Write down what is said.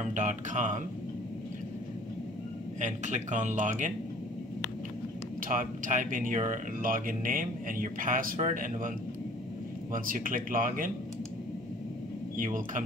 .com and click on login. Type in your login name and your password, and once you click login, you will come